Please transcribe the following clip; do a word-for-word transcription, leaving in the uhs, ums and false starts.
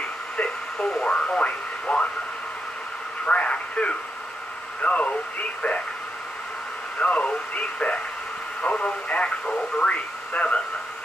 Six four point one. Track two. No defects. No defects. Total axle three seven.